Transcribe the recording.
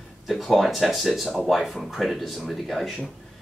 The client's assets away from creditors and litigation.